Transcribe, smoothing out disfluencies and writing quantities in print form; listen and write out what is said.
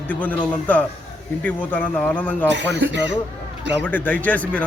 లబ్ధి పొందిన వాళ్ళంతా ఇంటికి పోతానని ఆనందంగా ఆహ్వానిస్తున్నారు. కాబట్టి దయచేసి మీరు.